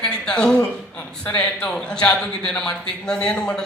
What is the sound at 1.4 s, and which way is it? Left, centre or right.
Speech, centre.